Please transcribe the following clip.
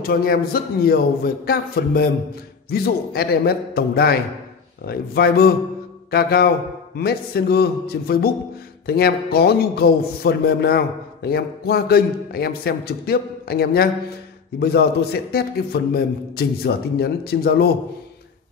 Cho anh em rất nhiều về các phần mềm, ví dụ SMS tổng đài, Viber, Kakao, Messenger trên Facebook. Thì anh em có nhu cầu phần mềm nào thì anh em qua kênh anh em xem trực tiếp anh em nhé. Thì bây giờ tôi sẽ test cái phần mềm chỉnh sửa tin nhắn trên Zalo.